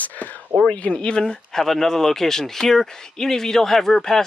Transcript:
Or you can even have another location here, even if you don't have rear